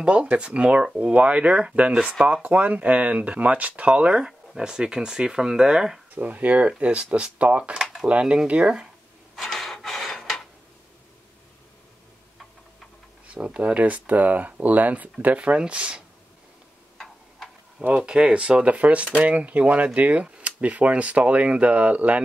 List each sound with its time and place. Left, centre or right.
0.0 s speech: right
4.2 s speech: centre
6.1 s speech: right
7.7 s a sound: centre
8.1 s speech: right
9.3 s dishes: centre
13.3 s speech: right
17.8 s speech: right
18.1 s speech: centre